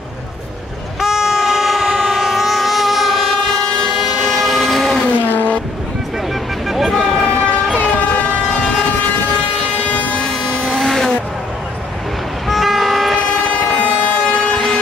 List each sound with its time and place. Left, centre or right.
1.0 s train: centre
5.3 s vehicle: left
6.7 s vehicle: centre
7.2 s vehicle: centre
8.5 s train: centre
12.4 s toot: centre
13.2 s train: centre
13.6 s vehicle: centre